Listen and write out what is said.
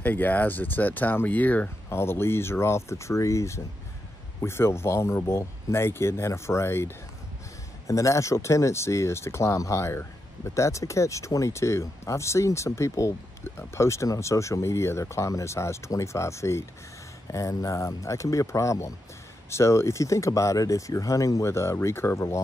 Hey guys, it's that time of year. All the leaves are off the trees and we feel vulnerable, naked, and afraid. And the natural tendency is to climb higher, but that's a catch-22. I've seen some people posting on social media, they're climbing as high as 25 feet, and that can be a problem. So if you think about it, if you're hunting with a recurve or long